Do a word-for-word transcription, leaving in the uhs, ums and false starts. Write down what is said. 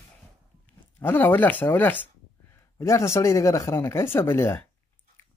هله ولاړ سه، ولاړ سه، ولاړ سه، سړی دې ګره خرانه کوي څه بلې.